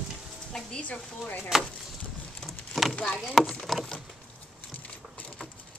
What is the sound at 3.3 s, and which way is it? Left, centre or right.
Speech, centre.